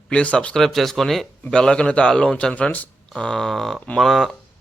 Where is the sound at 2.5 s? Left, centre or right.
Left.